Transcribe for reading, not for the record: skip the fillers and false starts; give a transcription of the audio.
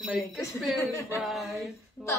Make a Spanish bride.